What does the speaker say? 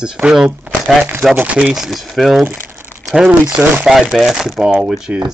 Is filled. Tech double case is filled. Totally certified basketball, which is